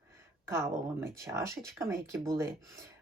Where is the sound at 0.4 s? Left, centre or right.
Centre.